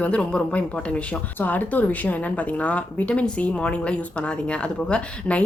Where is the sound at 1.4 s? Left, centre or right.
Left.